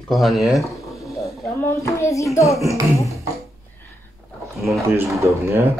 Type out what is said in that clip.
Kochanie. Dobra, montuję widownię. Montujesz widownię.